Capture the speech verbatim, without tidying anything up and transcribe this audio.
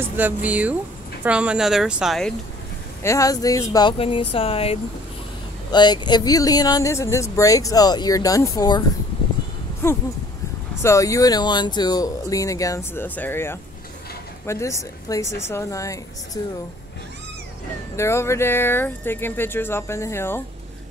The view from another side. It has this balcony side. Like, if you lean on this and this breaks, oh, you're done for. So you wouldn't want to lean against this area. But this place is so nice too. They're over there taking pictures up in the hill.